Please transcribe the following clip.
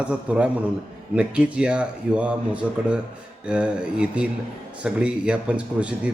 तुरा म्हणून नक्कीच या युवा महोत्सवाकडं येतील सगळी या पंचक्रोशीतील.